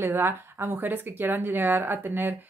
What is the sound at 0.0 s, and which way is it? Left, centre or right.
Speech, right.